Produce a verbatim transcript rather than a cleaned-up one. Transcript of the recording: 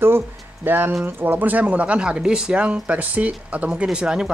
Dan walaupun saya menggunakan hard disk yang versi atau mungkin istilahnya bukan.